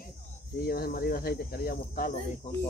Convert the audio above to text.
Sí, yo no sé, marido aceite quería buscarlo. Y con